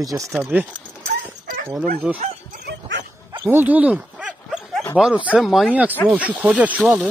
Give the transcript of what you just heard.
Yiyeceğiz tabi. Oğlum dur. Ne oldu oğlum? Barut sen manyaksın oğlum, şu koca çuvalı.